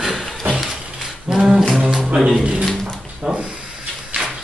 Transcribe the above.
Pas gagné. Hein?